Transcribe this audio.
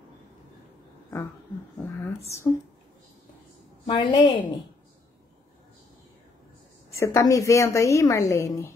Ó, laço. Marlene, você tá me vendo aí, Marlene?